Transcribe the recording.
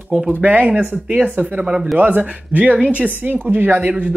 .com.br nessa terça-feira maravilhosa, dia 25 de janeiro de